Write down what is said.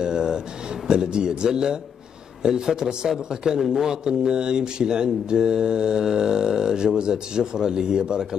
بلدية زلة. الفترة السابقة كان المواطن يمشي لعند جوازات الجفرة اللي هي بارك.